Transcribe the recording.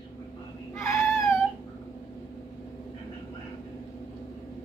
With Bobby. And then what happened?